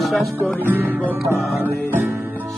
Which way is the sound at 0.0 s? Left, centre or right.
Centre.